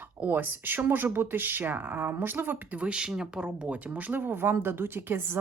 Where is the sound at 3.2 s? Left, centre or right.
Centre.